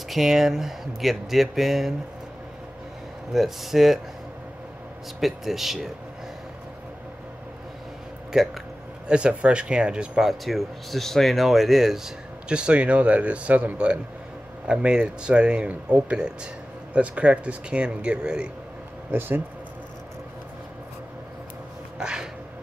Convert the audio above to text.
Can, get a dip in, let sit, spit this shit. It's a fresh can I just bought too. Just so you know it is. Just so you know that it is Southern Blend. I made it so I didn't even open it. Let's crack this can and get ready. Listen. Ah.